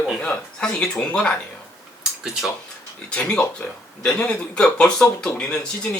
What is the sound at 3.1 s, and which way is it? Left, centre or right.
Speech, centre.